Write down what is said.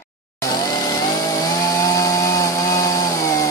(no speech)